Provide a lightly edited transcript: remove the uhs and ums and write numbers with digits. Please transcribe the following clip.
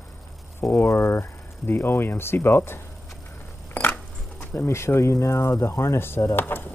For the OEM seatbelt. Let me show you now the harness setup.